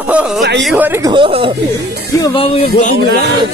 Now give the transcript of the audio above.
के गरेको? के हो बाबु यो?